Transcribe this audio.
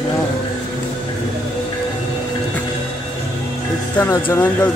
இத்தனை ஜனங்கள்.